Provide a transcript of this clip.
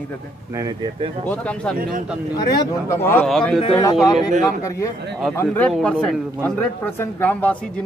नहीं देते? नहीं देते हैं। बहुत कम सर, न्यूनतम। अरे न्यूनतम। आप देते हो, और लोग एक काम करिए, 100% ग्रामवासी।